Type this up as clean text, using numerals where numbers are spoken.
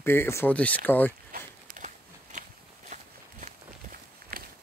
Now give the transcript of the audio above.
Beautiful, this guy.